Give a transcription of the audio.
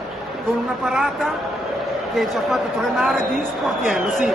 Con una parata che ci ha fatto tremare di Sportiello, sì,